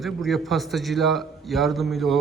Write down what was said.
Buraya pastacıyla yardımıyla.